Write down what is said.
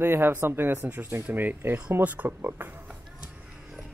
They have something that's interesting to me, a hummus cookbook.